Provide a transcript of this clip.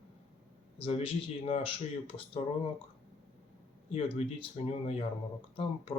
Зав'яжіть їй на шию посторонок і одведіть свиню на ярмарок. Там.